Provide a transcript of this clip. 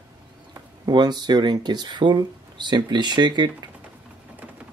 Once your ink is full, simply shake it.